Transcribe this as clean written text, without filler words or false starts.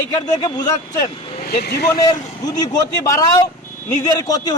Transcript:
বাইকারদেরকে বুঝাচ্ছেন যে জীবনের যদি গতি বাড়াও নিজের ক্ষতি।